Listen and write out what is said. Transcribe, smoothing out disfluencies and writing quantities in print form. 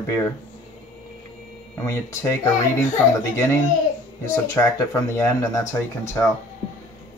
Beer. And when you take a reading from the beginning, you subtract it from the end, and that's how you can tell.